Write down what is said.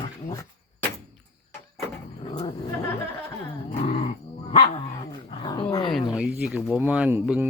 โอ้ยหน่อยจีกับบ่มันเบิ่ง